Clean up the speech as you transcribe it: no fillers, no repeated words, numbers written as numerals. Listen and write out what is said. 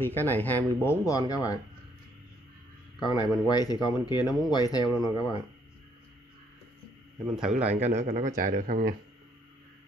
Thì cái này 24V các bạn. Con này mình quay thì con bên kia nó muốn quay theo luôn rồi các bạn. Để mình thử lại cái nữa coi nó có chạy được không nha.